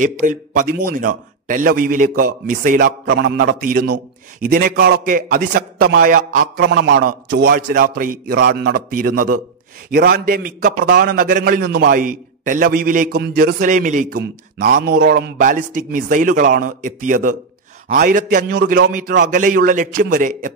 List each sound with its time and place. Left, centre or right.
0.0 s a man's voice: right